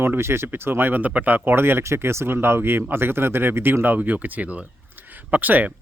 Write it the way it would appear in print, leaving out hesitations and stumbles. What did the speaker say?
കൊണ്ട് വിശേഷിപ്പിച്ചതുമായി ബന്ധപ്പെട്ട കോടതി അലക്ഷ്യ കേസുകളുണ്ടാവുകയും അദ്ദേഹത്തിനെതിരെ വിധി ഉണ്ടാവുകയൊക്കെ ചെയ്തത്. പക്ഷേ